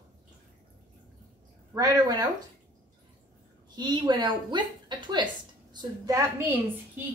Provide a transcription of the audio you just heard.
Ryder went out. He went out with a twist. So that means he